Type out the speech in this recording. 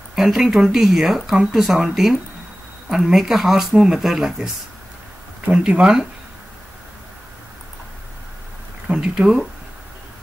Entering 20 here, come to 17 and make a horse move method like this. 21, 22,